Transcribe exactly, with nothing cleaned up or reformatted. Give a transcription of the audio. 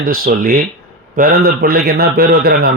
என்று சொல்லி பிறந்த பிள்ளைக்கு என்ன பேர் வைக்கிறாங்க?